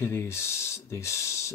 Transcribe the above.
These